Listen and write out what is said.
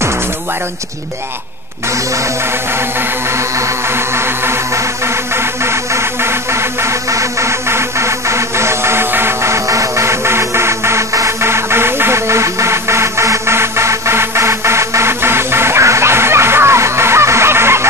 So why don't you keep that? Yeah. I'm a raver, baby.